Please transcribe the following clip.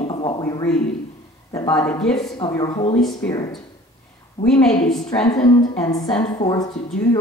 Of what we read, that by the gifts of your Holy Spirit, we may be strengthened and sent forth to do your